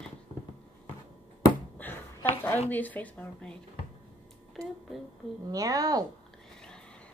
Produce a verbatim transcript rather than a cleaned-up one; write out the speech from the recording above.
That's the ugliest face I've ever made. Boop, boop, boop. No.